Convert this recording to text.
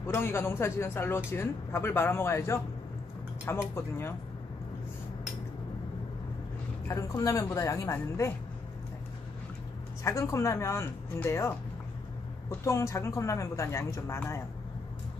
우렁이가 농사 지은 쌀로 지은 밥을 말아 먹어야죠. 다 먹었거든요. 다른 컵라면보다 양이 많은데 작은 컵라면인데요. 보통 작은 컵라면보다는 양이 좀 많아요.